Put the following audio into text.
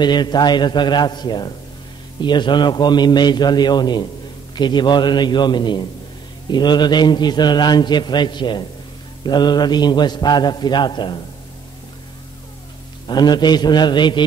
Fedeltà e la sua grazia. Io sono come in mezzo a leoni che divorano gli uomini. I loro denti sono lance e frecce, la loro lingua è spada affilata. Hanno teso una rete.